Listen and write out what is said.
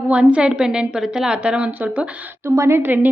One side pendant ಬರುತ್ತಲ್ಲ, ಆ ಥರ ಒಂದು ಸ್ವಲ್ಪ ತುಂಬಾ ಟ್ರೆಂಡಿಂಗ್.